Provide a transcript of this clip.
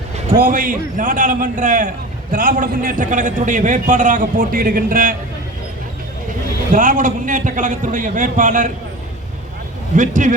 கோவை நாடாளுமன்ற திராவிட முன்னேற்ற கழகத்துடைய வேட்பாளராக போட்டியிடுகின்ற திராவிட முன்னேற்ற கழகத்துடைய வேட்பாளர் வெற்றி.